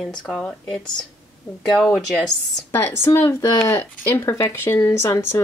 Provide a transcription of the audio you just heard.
Skull. It's gorgeous. But some of the imperfections on some